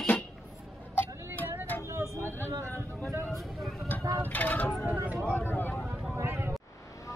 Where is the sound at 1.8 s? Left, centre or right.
Right.